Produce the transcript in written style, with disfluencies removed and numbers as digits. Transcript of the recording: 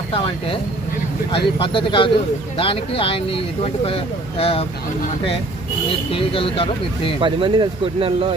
చేస్తామంటే అది పద్ధతి కాదు. దానికి ఆయన్ని ఎటువంటి అంటే మీరు చేయగలుగుతారో మీరు చేయండి. 10 మంది కలిసి కొట్టిన.